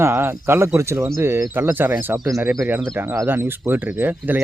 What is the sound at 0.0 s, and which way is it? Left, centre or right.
Speech, right.